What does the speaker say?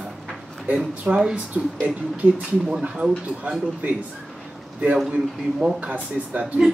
And tries to educate him on how to handle this, there will be more curses that will